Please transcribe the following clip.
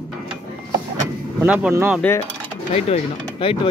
என்ன பண்ணணும், அப்படியே டைட்டு வைக்கணும். டைட்டு.